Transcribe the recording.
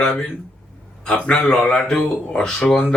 বাড়াবেন। আপনার ললাটেও অশ্বগন্ধা।